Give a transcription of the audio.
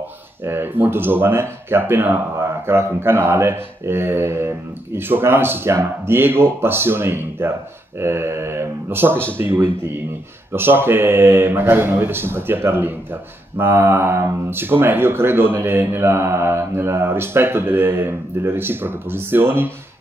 Molto giovane, che ha appena creato un canale, il suo canale si chiama Diego Passione Inter. Lo so che siete juventini, lo so che magari non avete simpatia per l'Inter, ma siccome io credo nel rispetto delle reciproche posizioni,